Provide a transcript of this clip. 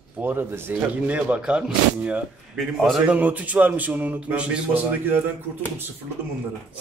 Bu arada zenginliğe bakar mısın ya? Arada Benim Note 3 varmış, onu unutmuşuz Ben benim falan. Masadakilerden kurtuldum, sıfırladım onları.